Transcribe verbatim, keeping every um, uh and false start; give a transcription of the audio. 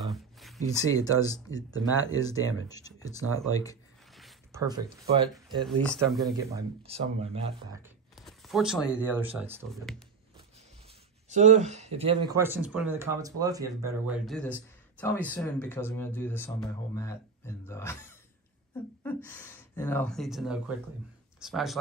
You can see it does, it, the mat is damaged. It's not like perfect, but at least I'm gonna get my some of my mat back. Fortunately, the other side's still good. So if you have any questions, put them in the comments below. If you have a better way to do this, tell me soon, because I'm gonna do this on my whole mat, and, uh, and I'll need to know quickly. Smash like.